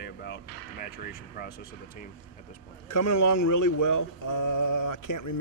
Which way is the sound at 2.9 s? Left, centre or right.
Left.